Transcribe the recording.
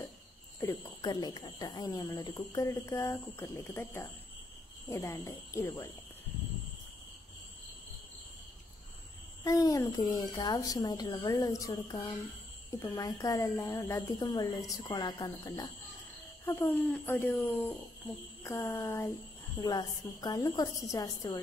ഒരു കുക്കറിലേക്ക് തട്ടുക. അതിന് നമ്മളൊരു കുക്കർ എടുക്കുക, കുക്കറിലേക്ക് തട്ടുക, ഏതാണ്ട് ഇതുപോലെ. അങ്ങനെ നമുക്കിതിലേക്ക് ആവശ്യമായിട്ടുള്ള വെള്ളം ഒഴിച്ചു കൊടുക്കാം. ഇപ്പം മഴക്കാലമല്ലായതുകൊണ്ട് അധികം വെള്ളം ഒഴിച്ച് കൊളാക്കാൻ നിൽക്കണ്ട. അപ്പം ഒരു മുക്കാൽ ഗ്ലാസ്, മുക്കാലിന് കുറച്ച് ജാസ്തി വെള്ളം.